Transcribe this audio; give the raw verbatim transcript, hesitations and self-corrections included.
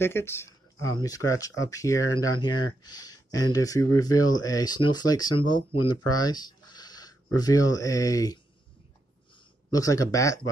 Tickets. Um, you scratch up here and down here, and if you reveal a snowflake symbol, win the prize. Reveal a, looks like a bat, but